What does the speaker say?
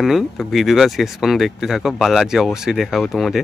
নেই। তো ভিডিওটা শেষ পর্যন্ত দেখতে থাকো, বালাজি অবশ্যই দেখাবো তোমাদের।